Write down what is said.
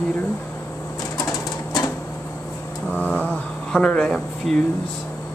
Heater. 100 amp fuse.